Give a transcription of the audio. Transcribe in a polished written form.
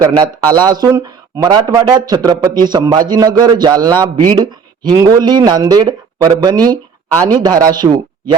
करण्यात आला असून मराठवाड्यात छत्रपती संभाजीनगर, जालना, बीड, हिंगोली, नांदेड, परभणी आणि धाराशिव या.